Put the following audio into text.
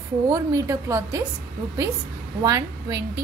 4 meter cloth is rupees 120.